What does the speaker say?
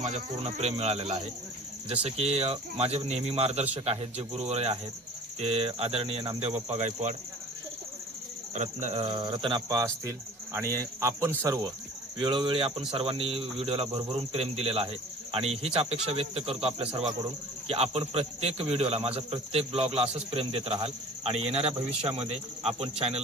माझ्या पूर्ण प्रेम मिळालेलं आहे. जसं की माझे नेहमी मार्गदर्शक आहेत, जे गुरुवर्य आहेत, ते आदरणीय नामदेव बाप्पा गायकवाड, रतनाप्पा असतील आणि आपण सर्व वेळोवेळी आपण सर्वांनी व्हिडिओला भरभरून प्रेम दिलेलं आहे. आणि हीच अपेक्षा व्यक्त करतो आपल्या सर्वांकडून की आपण प्रत्येक व्हिडिओला, माझ्या प्रत्येक ब्लॉगला असंच प्रेम देत राहाल आणि येणाऱ्या भविष्यामध्ये आपण चॅनल.